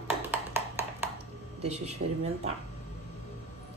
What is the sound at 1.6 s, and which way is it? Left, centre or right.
Speech, right.